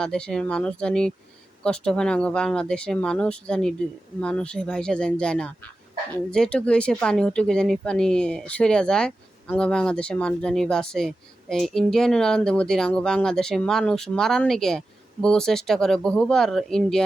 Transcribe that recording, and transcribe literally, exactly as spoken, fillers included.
বাংলাদেশের মানুষ জানি কষ্ট হয় না, বাংলাদেশের মানুষ জানি মানুষে ভাইসা জানি যায় না, যেটুকু এসে পানি ওটুকু জানি পানি সরিয়া যায়, আঙ্গ বাংলাদেশের মানুষ জানি বাঁচে। এই ইন্ডিয়ান নরেন্দ্র মোদীর আঙ্গ বাংলাদেশের মানুষ মারার নিকে বহু চেষ্টা করে, বহুবার ইন্ডিয়ান।